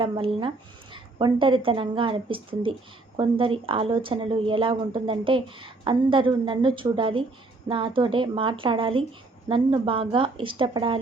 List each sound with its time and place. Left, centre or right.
0.0 s speech: centre